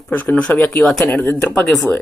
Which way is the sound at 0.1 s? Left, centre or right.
Left.